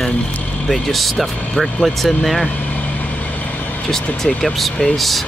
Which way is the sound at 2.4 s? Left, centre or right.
Left.